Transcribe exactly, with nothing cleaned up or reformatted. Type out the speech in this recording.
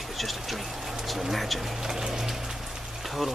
It's just a dream. It's an imagining. Total.